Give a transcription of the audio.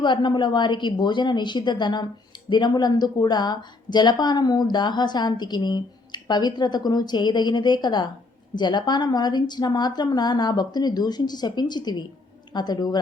వర్ణముల వారికి భోజన నిషిద్ధ దినములందు కూడా జలపానము దాహశాంతికిని పవిత్రతకును చేయదగినదే కదా. జలపానమొనరించిన మాత్రమున నా భక్తుని దూషించి శపించితివి. అతడు.